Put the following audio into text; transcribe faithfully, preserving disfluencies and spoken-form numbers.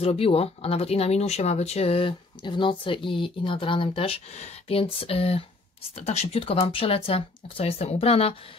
Zrobiło, a nawet i na minusie ma być w nocy i, i nad ranem też, więc tak szybciutko Wam przelecę, w co jestem ubrana.